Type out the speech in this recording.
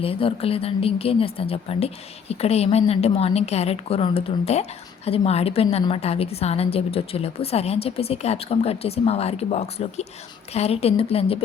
దొరకలేదండి. ఇంకేం చేస్తాను చెప్పండి. ఇక్కడ ఏమైందంటే మార్నింగ్ క్యారెట్ కూర వండుతుంటే అది మాడిపోయిందనమాట. అవికి స్నానం చేపించి వచ్చేలోపు. సరే అని చెప్పేసి క్యాప్సికమ్ కట్ చేసి మా వారికి బాక్స్లోకి క్యారెట్ ఎందుకులే అని చెప్పి.